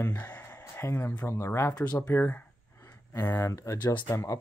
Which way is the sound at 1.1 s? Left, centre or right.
Left.